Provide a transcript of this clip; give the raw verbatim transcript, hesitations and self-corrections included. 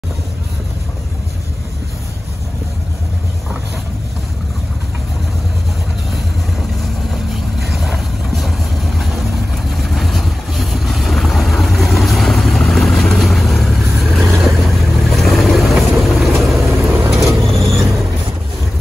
(no speech)